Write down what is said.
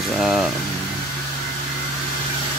Sa.